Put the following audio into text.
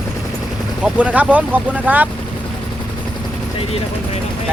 ขอบคุณนะครับผม ขอบคุณนะครับ ใจดีนะคนไทยนะ